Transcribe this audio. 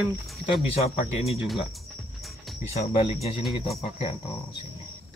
Kita bisa pakai ini juga, bisa baliknya sini kita pakai atau sini.